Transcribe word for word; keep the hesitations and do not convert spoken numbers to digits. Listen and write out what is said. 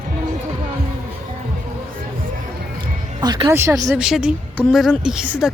Benim topu almaya Arkadaşlar, size bir şey diyeyim. Bunların ikisi de